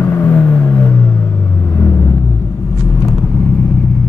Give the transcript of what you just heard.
(no speech)